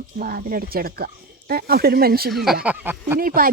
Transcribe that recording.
വാതിലടിച്ചെടുക്കുക, അവിടെ ഒരു മനുഷ്യനില്ല. ഇനിയിപ്പോൾ.